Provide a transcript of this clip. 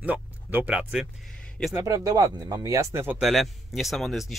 No, do pracy. Jest naprawdę ładny. Mamy jasne fotele, nie są one zniszczone.